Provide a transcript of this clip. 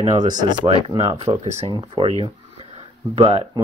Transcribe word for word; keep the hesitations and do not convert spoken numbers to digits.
I know this is like not focusing for you, but